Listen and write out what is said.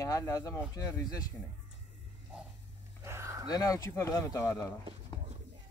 هر لحظه ممکنه ریزش کنه. زنه او چی پا بدم توار دارم.